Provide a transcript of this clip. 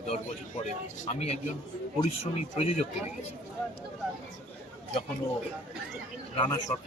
10 বছর পরে আমি একজন পরিশ্রমী প্রযোজককে দেখেছি। যখন ও রানা সরকার।